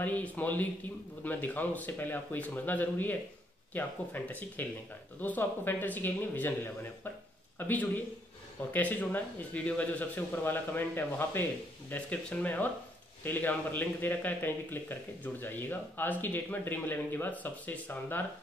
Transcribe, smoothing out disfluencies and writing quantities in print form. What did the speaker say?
हमारी small league team वो मैं दिखाऊं उससे पहले आपको ये समझना जरूरी है कि आपको फैंटेसी खेलने का है। तो दोस्तों आपको फैंटेसी खेलनी है विजन 11 ऐप पर, अभी जुड़िए। और कैसे जुड़ना है, इस वीडियो का जो सबसे ऊपर वाला कमेंट है वहाँ पे डिस्क्रिप्शन में और टेलीग्राम पर लिंक दे रखा है, कहीं भी क्लिक करके जुड़ जाइएगा। आज की डेट में ड्रीम 11 के बाद सबसे शानदार।